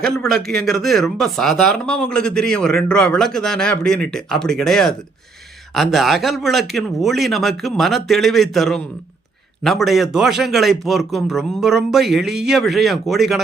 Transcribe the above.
அகல் விளக்குங்கிறது ரொம்ப சாதாரணமாக உங்களுக்கு தெரியும், ஒரு 2 ரூபா விளக்கு தானே அப்படின்னுட்டு. அப்படி கிடையாது. அந்த அகல் விளக்கின் ஒளி நமக்கு மன தெளிவை தரும், நம்முடைய தோஷங்களை போர்க்கும். ரொம்ப ரொம்ப எளிய விஷயம். கோடிக்கணக்கான.